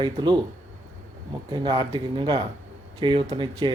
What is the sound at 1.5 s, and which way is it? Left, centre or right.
Speech, centre.